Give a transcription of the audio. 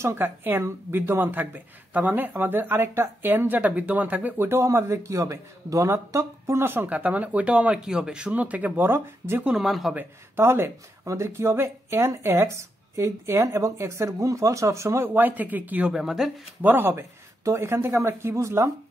সংখ্যা এন বিদ্যমান থাকবে। তার মানে আমাদের আরেকটা এন যেটা বিদ্যমান থাকবে ওইটাও আমাদের কি হবে? ধনাত্মক পূর্ণ সংখ্যা। তার মানে ওইটাও আমার কি হবে? শূন্য থেকে বড় যে কোনো মান হবে। তাহলে আমাদের কি হবে? এন এক্স, এই এন এবং এক্স এর গুণফল সবসময় ওয়াই থেকে কি হবে? আমাদের বড় হবে। তো এখান থেকে আমরা কি বুঝলাম?